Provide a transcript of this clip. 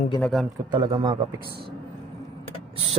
Ginagamit ko talaga, mga kapiks. So,